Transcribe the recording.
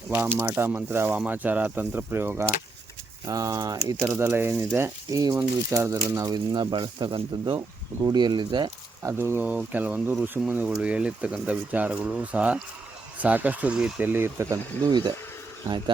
ಮಾಟ ಮಂತ್ರ, ವಾಮಾಚಾರ, ತಂತ್ರ ಪ್ರಯೋಗ, ಈ ಥರದ್ದೆಲ್ಲ ಏನಿದೆ, ಈ ಒಂದು ವಿಚಾರದಲ್ಲಿ ನಾವು ಇದನ್ನು ಬಳಸ್ತಕ್ಕಂಥದ್ದು ರೂಢಿಯಲ್ಲಿದೆ. ಅದು ಕೆಲವೊಂದು ಋಷಿಮುನಿಗಳು ಹೇಳಿರ್ತಕ್ಕಂಥ ವಿಚಾರಗಳು ಸಹ ಸಾಕಷ್ಟು ರೀತಿಯಲ್ಲಿ ಇರ್ತಕ್ಕಂಥದ್ದು ಇದೆ, ಆಯಿತಾ.